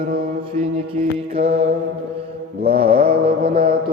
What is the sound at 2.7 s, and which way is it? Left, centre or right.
Speech, centre.